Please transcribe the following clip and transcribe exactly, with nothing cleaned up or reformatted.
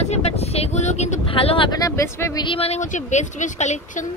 আছে, বাট সেগুলো কিন্তু ভালো হবে না। Best by BD মানে হচ্ছে best best collection.